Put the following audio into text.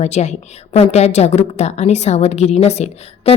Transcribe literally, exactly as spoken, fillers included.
आहे, पण त्यात जागरूकता आणि सावधगिरी नसेल तर.